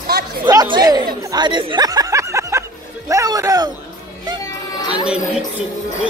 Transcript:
Touch it. I just play with him. And then you two.